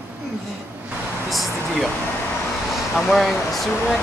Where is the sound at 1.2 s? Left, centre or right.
Centre.